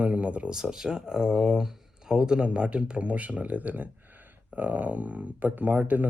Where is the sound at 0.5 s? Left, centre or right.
Centre.